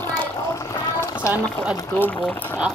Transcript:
Sana ko adobo sa.